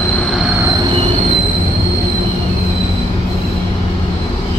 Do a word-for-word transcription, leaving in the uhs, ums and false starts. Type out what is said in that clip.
(no speech)